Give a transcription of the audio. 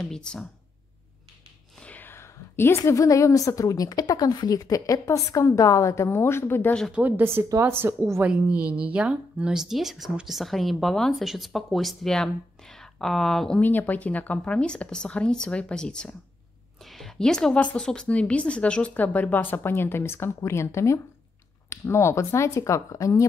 Биться. Если вы наемный сотрудник, это конфликты, это скандал, это может быть даже вплоть до ситуации увольнения, но здесь вы сможете сохранить баланс за счет спокойствия, умение пойти на компромисс – это сохранить свои позиции. Если у вас свой собственный бизнес, это жесткая борьба с оппонентами, с конкурентами. Но вот знаете как, не